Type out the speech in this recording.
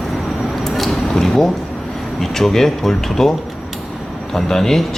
그리고 이쪽에 볼트도 단단히.